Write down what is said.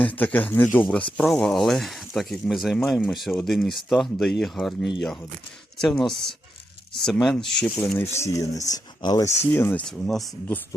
Така недобра справа, але так як ми займаємося, 1 із 100 дає гарні ягоди. Це в нас Семен щеплений в сіянець, але сіянець у нас достойний.